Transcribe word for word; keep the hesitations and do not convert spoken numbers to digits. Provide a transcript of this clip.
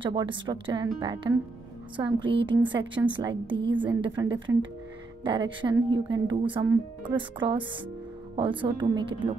About structure and pattern. So I'm creating sections like these in different different direction. You can do some crisscross also to make it look.